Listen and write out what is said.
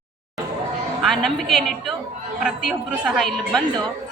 ಆ ನಂಬಿಕೆಯನ್ನಿಟ್ಟು ಪ್ರತಿಯೊಬ್ಬರು ಸಹ ಇಲ್ಲಿ ಬಂದು.